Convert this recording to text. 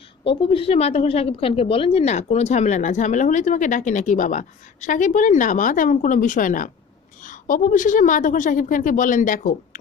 অপু বিশ্বাসের মা তখন শাকিব খানকে বলেন যে না, কোনো ঝামেলা না, ঝামেলা হলেই তোমাকে ডাকি নাকি বাবা। শাকিব বলেন, না মা, তেমন কোনো বিষয় না। অপু বিশ্বাসের মা তখন শাকিব খানকে বলেন, দেখো,